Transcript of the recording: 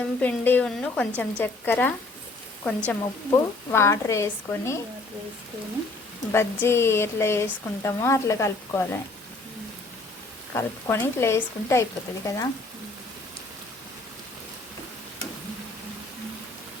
పిండి కొంచెం చక్కెర, కొంచెం ఉప్పు, వాటర్ వేసుకొని బజ్జీ ఎట్లా వేసుకుంటామో అట్లా కలుపుకోవాలి. కలుపుకొని ఇట్లా వేసుకుంటే అయిపోతుంది కదా.